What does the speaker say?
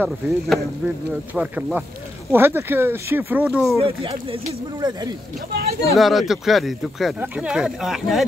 مشرفين تبارك الله. وهذاك الشيفرون سيدي عبد العزيز من ولاد عريس. لا راه دكاني دكاني دكاني. إحنا.